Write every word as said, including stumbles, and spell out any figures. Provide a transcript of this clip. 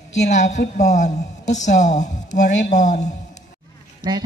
กีฬาฟุตบอล ฟุตซอล วอลเลย์บอล และ